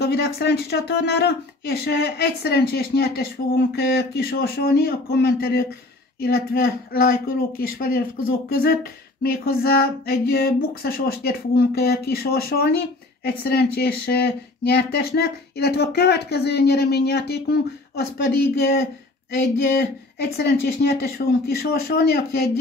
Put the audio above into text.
A Virágszerencse csatornára, és egy szerencsés nyertest fogunk kisorsolni a kommentelők, illetve lájkolók és feliratkozók között. Méghozzá egy buksa sorsjegyet fogunk kisorsolni egy szerencsés nyertesnek, illetve a következő nyereményjátékunk az pedig egy szerencsés nyertes fogunk kisorsolni, aki egy